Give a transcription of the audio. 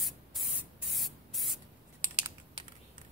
(no speech)